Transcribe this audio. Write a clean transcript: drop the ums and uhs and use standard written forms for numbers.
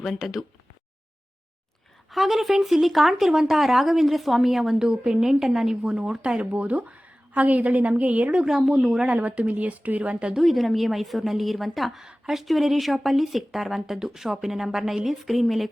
ಇರುವಂಥದ್ದು. ಹಾಗೆಯೇ ಫ್ರೆಂಡ್ಸ್, ಇಲ್ಲಿ ಕಾಣ್ತಿರುವಂತಹ ರಾಘವೇಂದ್ರ ಸ್ವಾಮಿಯ ಒಂದು ಪೆಂಡೆಂಟನ್ನು ನೀವು ನೋಡ್ತಾ ಇರಬಹುದು. ಹಾಗೆ ಇದರಲ್ಲಿ ನಮಗೆ 2 ಗ್ರಾಮು 140 ಮಿಲಿಯಷ್ಟು ಇರುವಂಥದ್ದು. ಇದು ನಮಗೆ ಮೈಸೂರಿನಲ್ಲಿ ಇರುವಂಥ ಹರ್ಷ್ ಜ್ಯುವೆಲರಿ ಶಾಪಲ್ಲಿ ಸಿಗ್ತಾ ಇರುವಂಥದ್ದು. ಶಾಪಿನ ನಂಬರ್ನ ಇಲ್ಲಿ ಸ್ಕ್ರೀನ್ ಮೇಲೆ.